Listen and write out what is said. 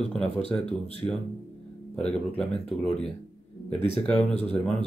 Con la fuerza de tu unción para que proclamen tu gloria. Bendice a cada uno de sus hermanos.